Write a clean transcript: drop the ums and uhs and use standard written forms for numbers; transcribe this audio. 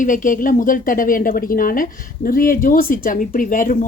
வைக்கல முதல் தடவை என்றபடியினால நிறைய யோசிச்சோம், இப்படி வருமோ.